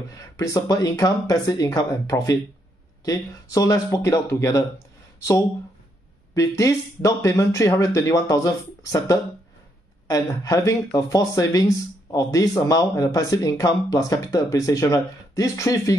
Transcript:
Principal income, passive income, and profit. Okay, so let's work it out together. So with this down payment 321,000 settled and having a forced savings of this amount and a passive income plus capital appreciation, right? These three